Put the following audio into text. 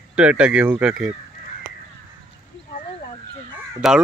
একটা গেহু কা ক্ষেত। দারুণ।